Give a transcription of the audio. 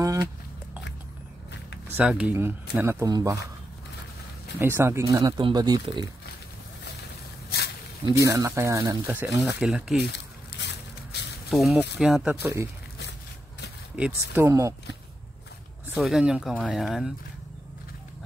Saging na natumba. May saging na natumba dito eh. Hindi na nakayanan kasi ang laki-laki. Tumok yata to eh. It's tumok. So yan yung kawayan.